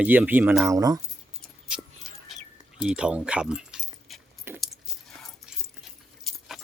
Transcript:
เยี่ยมพี่มะนาวเนาะ พี่ทองคำ